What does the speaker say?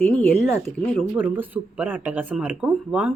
எல்லாத்துக்குமே ரொம்ப ரொம்ப சூப்பராக அட்டகாசமாக இருக்கும். வாங்க.